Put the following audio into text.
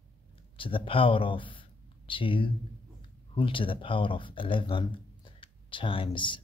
to the power of 2 whole to the power of 11 times.